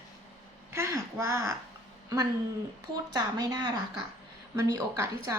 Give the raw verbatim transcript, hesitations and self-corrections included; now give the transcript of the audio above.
ถ้าหากว่ามันพูดจาไม่น่ารักอะ่ะ มันมีโอกาสที่จะ